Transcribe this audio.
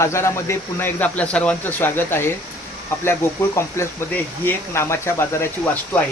बाजारामध्ये पुन्हा एकदा आपल्या सर्वांचं स्वागत आहे. आपल्या गोकुळ कॉम्प्लेक्समध्ये ही एक नामाच्या बाजाराची वास्तू आहे.